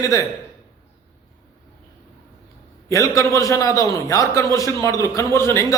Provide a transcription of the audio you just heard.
ಏನಿದೆ? ಎಲ್ಲಿ ಕನ್ವರ್ಷನ್ ಆದ ಅವನು? ಯಾರು ಕನ್ವರ್ಷನ್ ಮಾಡಿದ್ರು? ಕನ್ವರ್ಷನ್ ಹೆಂಗ?